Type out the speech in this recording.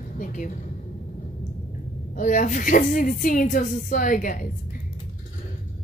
Thank you. Oh yeah, I forgot to sing the singing, so sorry guys.